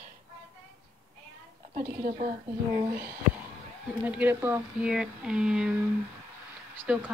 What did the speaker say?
I'm about to get up off of here. I'm about to get up off here and still.